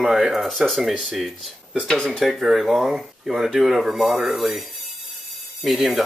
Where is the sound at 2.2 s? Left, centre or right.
Centre.